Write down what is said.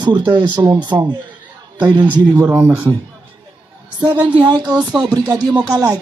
Voertuie sal ontvang tydens hierdie oorhandiging. 7 vehicles for Brigadier Mokalake.